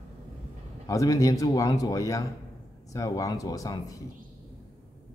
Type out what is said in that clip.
好，这边停住，往左压，再往左上提。